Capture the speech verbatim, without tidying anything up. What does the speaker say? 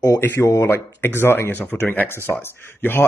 or if you're like exerting yourself or doing exercise. Your heart